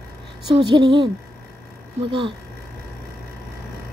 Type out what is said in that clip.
Someone's getting in. Oh my god.